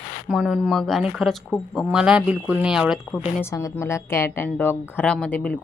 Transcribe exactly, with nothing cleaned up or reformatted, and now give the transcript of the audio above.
म्हणून मग. आणि खरंच खूप मला बिलकुल नाही आवडत, खोटे नाही सांगत, मला cat and dog घरामध्ये बिलकुल.